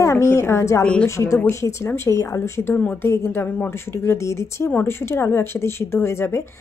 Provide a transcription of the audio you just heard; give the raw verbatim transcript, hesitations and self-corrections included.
আমি যে আলুগুলো সিদ্ধ বসিয়েছিলাম সেই আলু সিদ্ধর মধ্যেই কিন্তু আমি মটরশুঁটিগুলো দিয়ে দিচ্ছি। মটরশুঁটির আলু একসাথে সিদ্ধ হয়ে যাবে।